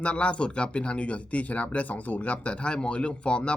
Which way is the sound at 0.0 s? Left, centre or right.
Left.